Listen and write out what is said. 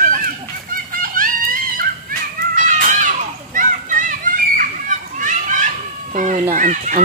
Tuh, nah.